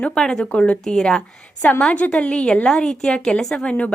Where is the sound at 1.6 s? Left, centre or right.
Left.